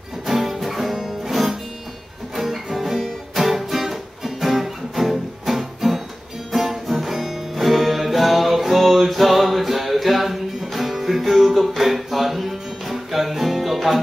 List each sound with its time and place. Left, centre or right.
0.3 s music: centre
0.9 s music: centre
2.3 s music: centre